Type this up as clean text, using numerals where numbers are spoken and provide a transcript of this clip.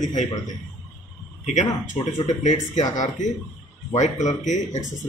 दिखाई पड़ते हैं, ठीक है ना। छोटे छोटे प्लेट्स के आकार के वाइट कलर के एक्सेसरी।